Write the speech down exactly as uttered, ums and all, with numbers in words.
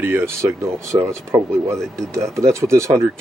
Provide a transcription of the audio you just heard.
Radio signal, so that's probably why they did that. But that's what this hundred